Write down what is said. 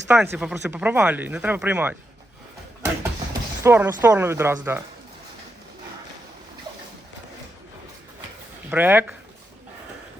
Дистанції попроси, попровалюй, не треба приймати. В сторону, в сторону відразу, да. Брек.